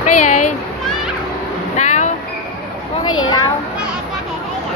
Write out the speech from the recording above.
Cái gì? Đâu? Có cái gì đâu?